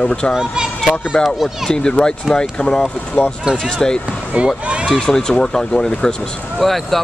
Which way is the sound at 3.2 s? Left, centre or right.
Left.